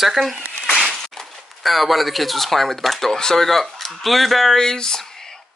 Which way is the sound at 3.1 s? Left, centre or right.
Centre.